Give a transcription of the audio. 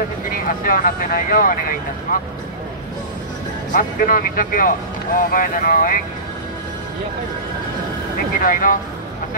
席に足を乗せないようお願いいたします。マスクの未着用、オーバーでの応援、席内の足。